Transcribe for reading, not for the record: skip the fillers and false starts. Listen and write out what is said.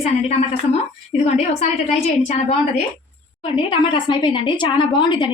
చేశానండి టమాటా రసము. ఇదిగోండి, ఒకసారి ఇట్లా ట్రై చేయండి, చాలా బాగుంటుంది. ఇదిగోండి, టమాటా రసం అయిపోయిందండి, చాలా బాగుంటుంది.